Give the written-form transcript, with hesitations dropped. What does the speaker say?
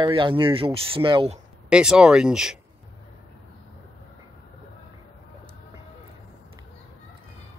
Very unusual smell. It's orange.